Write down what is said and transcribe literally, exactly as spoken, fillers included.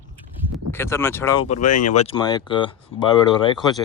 ખેતરના છડા ઉપર ભાઈ અહીંયા વચમાં એક બાવેડો રાખ્યો છે.